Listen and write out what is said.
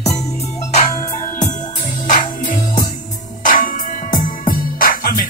I'm in.